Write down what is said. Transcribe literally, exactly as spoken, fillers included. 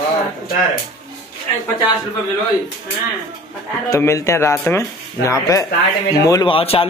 Sir पचास रुपए मिलो। तो मिलते हैं रात में, यहाँ पे मोल भाव चालू।